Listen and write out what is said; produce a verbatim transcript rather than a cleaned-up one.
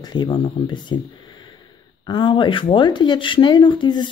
Kleber noch ein bisschen. Aber ich wollte jetzt schnell noch dieses